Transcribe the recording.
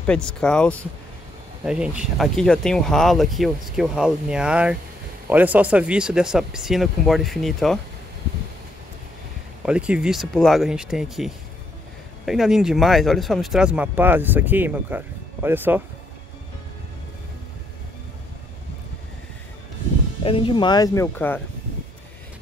Pé descalço, né, gente? Aqui já tem o ralo aqui, ó. Esse aqui é o ralo linear. Olha só essa vista dessa piscina com borda infinita, ó. Olha que vista pro lago a gente tem aqui. Ainda lindo demais. Olha só, nos traz uma paz isso aqui, meu cara. Olha só. É lindo demais, meu cara.